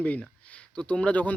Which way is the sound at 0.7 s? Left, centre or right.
Centre.